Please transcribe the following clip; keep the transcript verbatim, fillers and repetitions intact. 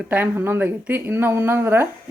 Time ಹನ್ನೊಂದು ಆಗೈತಿ. ಇನ್ನು ಉಣ್ಣಂದ್ರೆ.